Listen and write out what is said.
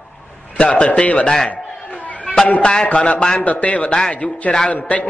ទៅទេវតា។ ប៉ុន្តែគ្រាន់តែបានទៅទេវតាអាយុច្រើនបន្តិច។